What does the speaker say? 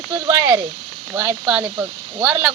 तूच बाहेर आहे, बाहेर पाणी बघ वरला.